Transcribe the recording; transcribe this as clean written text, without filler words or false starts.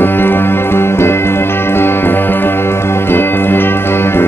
(no speech)